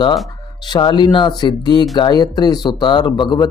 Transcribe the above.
Shalina Siddi, Gayatri Sutar, Bhagavati.